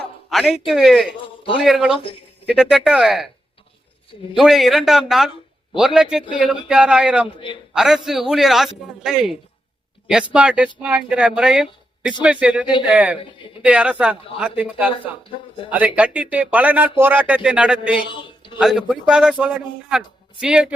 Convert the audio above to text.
அனைத்து ஊழியர்களும் கிட்டத்தட்ட ஜூலை 2ஆம் நாள் 1,76,000 அரசு ஊழியர் ஆசிரியர்களை எஸ்மா டெஸ்மா என்கிற முறையில் டிஸ்மிஸ் செய்தது இந்த முந்தைய அரசாங்கம், அதிமுக அரசாங்கம். அதை கண்டித்து பல நாள் போராட்டத்தை நடத்தி, அதில் குறிப்பாக சொல்லணும்னா சிஐடி.